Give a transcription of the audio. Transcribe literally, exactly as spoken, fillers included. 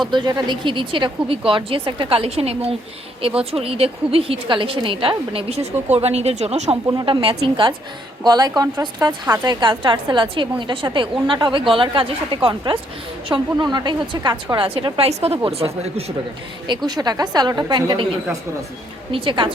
পদ্মজাটা দেখিয়ে দিচ্ছি, এটা খুবই গর্জিয়াস একটা কালেকশন এবং এবছর ঈদে খুবই হিট কালেকশন এটা, মানে বিশেষ করে কোরবানি ঈদের জন্য। সম্পূর্ণটা ম্যাচিং কাজ, গলায় কন্ট্রাস্ট কাজ, হাতায় কাজ, টার্সেল আছে এবং এটার সাথে ওড়নাটা হবে গলার কাজের সাথে কন্ট্রাস্ট, সম্পূর্ণ ওড়নাটাই হচ্ছে কাজ করা আছে। এটার প্রাইস কত পড়ছে? একুশশো টাকা। একুশশো টাকা। স্যালোটা প্যান্ট কাটিং কাজ করা আছে, নিচে কাজ।